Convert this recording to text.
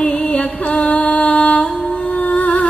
อยากหา